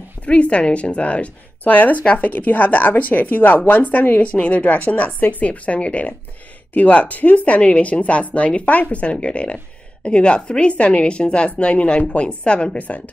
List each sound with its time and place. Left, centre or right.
0.2 s a woman's voice: left
12.8 s a woman's voice: left